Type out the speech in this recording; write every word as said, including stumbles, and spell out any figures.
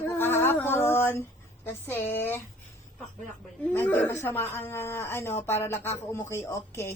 Kahapon. Kasi medyo masama ang ah, ano, para lang ako umukay okay.